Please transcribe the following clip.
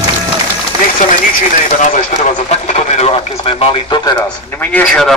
Nechceme nič iné, iba naozaj študovať za takých podmienok, aké sme mali doteraz. My nežiadame.